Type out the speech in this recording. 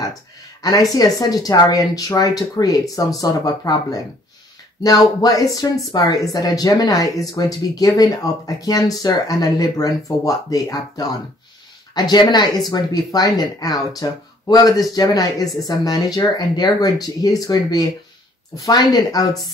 And I see a Sagittarian try to create some sort of a problem. Now, what is transpiring is that a Gemini is going to be giving up a Cancer and a Libran for what they have done. A Gemini is going to be finding out, whoever this Gemini is, is a manager, and he's going to be finding out.